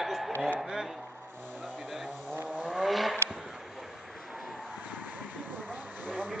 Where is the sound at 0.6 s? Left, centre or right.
Centre.